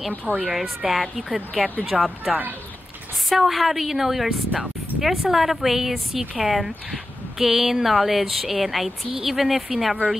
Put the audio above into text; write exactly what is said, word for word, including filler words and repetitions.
Employers that you could get the job done. So how do you know your stuff? There's a lot of ways you can gain knowledge in I T, even if you never